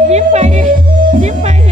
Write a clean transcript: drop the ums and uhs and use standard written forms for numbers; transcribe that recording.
ยิ้มไป ยิ้มไป